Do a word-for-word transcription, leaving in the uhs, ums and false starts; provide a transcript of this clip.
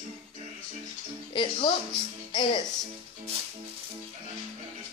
It looks and it's